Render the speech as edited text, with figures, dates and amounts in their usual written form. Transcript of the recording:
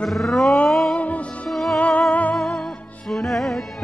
Rosa su.